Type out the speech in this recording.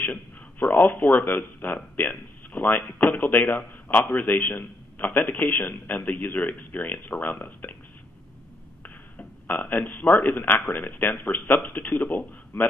For all four of those bins, clinical data, authorization, authentication, and the user experience around those things. And SMART is an acronym. It stands for Substitutable,